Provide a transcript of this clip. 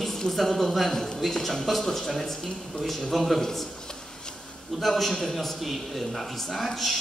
Zawodowemu w powiecie czarnkowsko-trzcianeckim i powiecie wągrowieckim. Udało się te wnioski napisać.